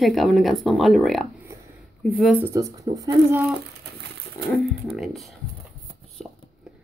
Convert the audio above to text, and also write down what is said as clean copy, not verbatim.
Aber eine ganz normale Rare. Reverse ist das Knofensa. Moment. So.